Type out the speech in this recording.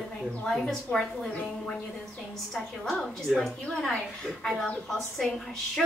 Life is worth living when you do things that you love, just like you and I. I love hosting our show.